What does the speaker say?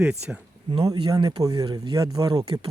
Но я не повірив. Я 2 роки.